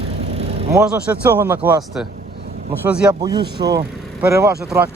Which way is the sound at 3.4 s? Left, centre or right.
Right.